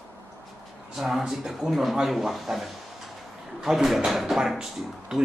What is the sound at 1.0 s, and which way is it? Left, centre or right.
Speech, centre.